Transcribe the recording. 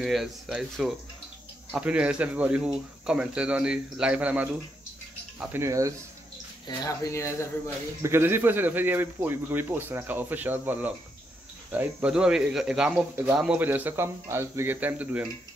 New Year's, right? So, Happy New Year's to everybody who commented on the live and I do. Happy New Year's. Yeah, Happy New Year's, everybody. Because this is the first video for the year we going to be posting like an official vlog, right? But don't worry, it got more videos to come as we get time to do them.